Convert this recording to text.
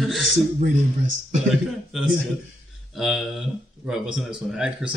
Really impressed. Okay, that's good. Right, what's the next one? Accuracy.